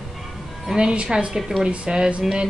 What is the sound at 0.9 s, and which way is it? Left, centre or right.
Speech, right.